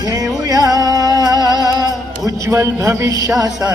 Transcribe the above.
घेऊया उज्ज्वल भविष्यासाठी.